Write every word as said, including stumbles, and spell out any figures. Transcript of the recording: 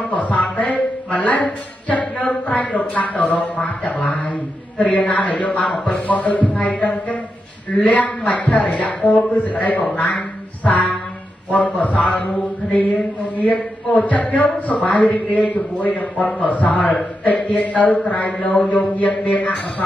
កុសលទេ ម្លេះចិត្តយើងត្រាច់រំដាប់ទៅរកបាបទាំងឡាយ។ គ្រាណាដែលយើងបានបំពេញបុណ្យដូចថ្ងៃហ្នឹងចឹង លះមច្ឆរិយពល គឺសេចក្តីកំណាញ់សាងបុណ្យកុសលរួមគ្នា ញាតិក៏ចិត្តយើងសប្បាយរីករាយជាមួយនឹងបុណ្យកុសល។ តិចទៀតទៅក្រែងលោយកញាតិមានអកុសល។